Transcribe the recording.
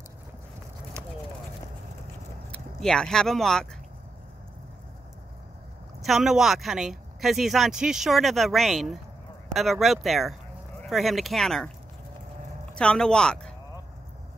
Yeah, have him walk. Tell him to walk, honey, because he's on too short of a rein, of a rope there, for him to canter. Tell him to walk.